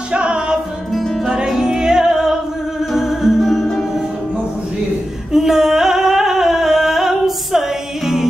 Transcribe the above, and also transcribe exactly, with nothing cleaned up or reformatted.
Chave para ele. Não fugir. Não sair.